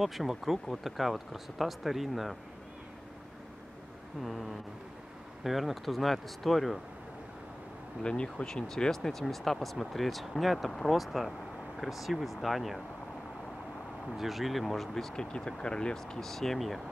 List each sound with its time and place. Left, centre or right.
0.0 s speech: centre
4.2 s speech: centre
8.0 s speech: left
8.6 s speech: centre
14.1 s speech: centre
15.3 s speech: left; by 16.8 s centre